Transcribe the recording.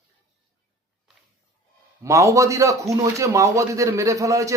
মাওবাদীরা খুন হয়েছে, মাওবাদীদের মেরে ফেলা হয়েছে।